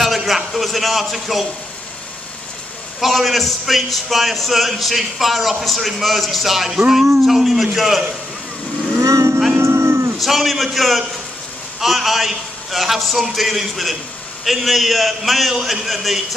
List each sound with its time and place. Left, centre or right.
0.0 s a sound: centre
0.5 s a man's voice: centre
3.0 s a man's voice: centre
9.0 s speech: right
9.6 s cattle: right
10.2 s a man's voice: centre